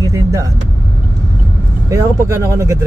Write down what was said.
Kita yung daan. Kaya ako pagka ako nag